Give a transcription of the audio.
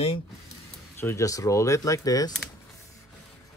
So you just roll it like this.